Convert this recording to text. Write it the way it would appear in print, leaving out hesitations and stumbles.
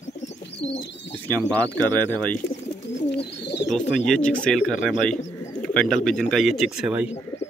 इसकी हम बात कर रहे थे भाई। दोस्तों ये चिक्स सेल कर रहे हैं भाई, फैंटल पिजन का ये चिक्स है भाई।